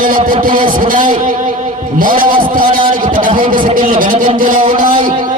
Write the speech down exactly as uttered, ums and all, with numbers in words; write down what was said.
పూర్తి చేసుకున్నాయి. మూడవ స్థానానికి పదహైదు సెకండ్లు వెనకంజలో ఉన్నాయి.